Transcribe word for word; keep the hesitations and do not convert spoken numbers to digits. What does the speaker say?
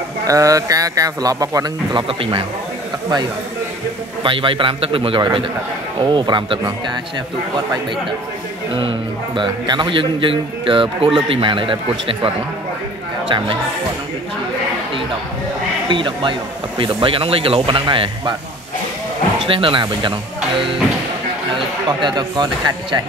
អឺការការសន្លប់របស់គាត់ហ្នឹងសន្លប់ទឹកពីប៉ុន្មាន? ទឹកបីបង។ វាយវាយប្រាំទឹកឬមួយក៏វាយបីទឹក? អូ ប្រាំទឹកណោះ។ ការឈ្នះទូគាត់វាយបីទឹក។ អឺបាទកាលនោះយើងយើងប្រកួតលើកទីប៉ុន្មានហើយដែលប្រកួតឈ្នះគាត់នោះចាំទេ? គាត់នោះដូចជាទីដប់ពីរ ដប់បីបង។ ដប់ពីរ ដប់បីកាលនោះលេងគីឡូប៉ុណ្ណឹងដែរ។ បាទ។ ឈ្នះនៅណាវិញកាលនោះ? នៅនៅប៉ុស្តិ៍តកនៅខេត្តក្រចេះ។